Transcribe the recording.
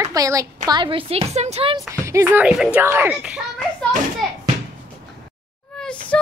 By like 5 or 6 sometimes. It's not even dark. It's summer solstice. Summer.